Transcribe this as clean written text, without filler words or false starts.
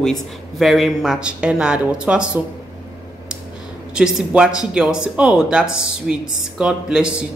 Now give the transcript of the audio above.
Very much. Ɛna de wɔtoa so, Tracy Boakye girl say, "Oh, that's sweet. God bless you."